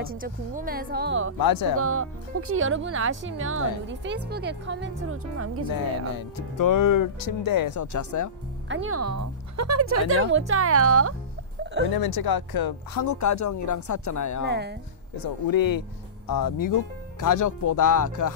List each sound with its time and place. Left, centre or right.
0.0 s speech: right
1.4 s speech: left
1.8 s speech: right
6.1 s speech: left
8.6 s a woman's voice: right
11.9 s speech: left
14.5 s speech: right
15.2 s speech: left